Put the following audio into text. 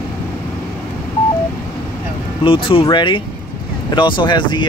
Bluetooth ready. It also has the